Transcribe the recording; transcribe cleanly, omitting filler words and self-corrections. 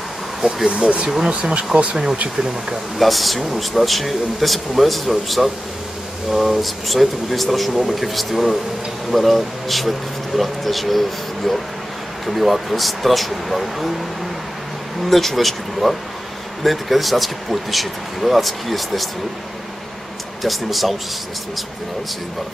Копия много. Със сигурност имаш косвени учители, макар. Да, със сигурност. Значи, те се променят с времето. Сега, за последните години страшно много ме кефи стила на... Има една шведка фотографка, тя живее в Ню Йорк, Камила Акран, страшно добра, нечовешки добра. И нейните кадри са адски поетични такива, адски естествени. Тя снима само с естествена светлина, с един-два.